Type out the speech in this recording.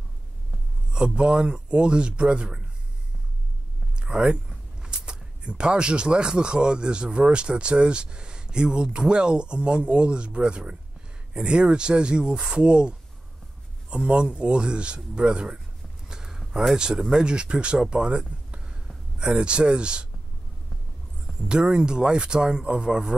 upon all his brethren. Right? In Parshas Lech Lecha, there's a verse that says, he will dwell among all his brethren. And here it says he will fall among all his brethren. Right? So the Medrash picks up on it, and it says, during the lifetime of